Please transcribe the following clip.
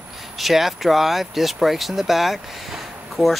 Shaft drive, disc brakes in the back. Of course,